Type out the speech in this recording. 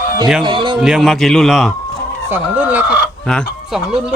เลี้ยงมากี่รุ่นแล้ว สองรุ่นแล้วครับ ฮะ สองรุ่น